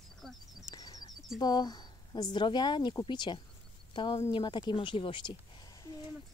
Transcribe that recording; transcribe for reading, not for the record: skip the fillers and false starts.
Bo zdrowia nie kupicie. To nie ma takiej możliwości.